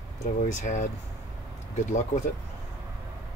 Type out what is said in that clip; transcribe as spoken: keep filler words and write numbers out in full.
But I've always had good luck with it.